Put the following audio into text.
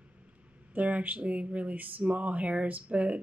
They're actually really small hairs, but